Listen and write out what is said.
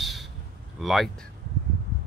Light.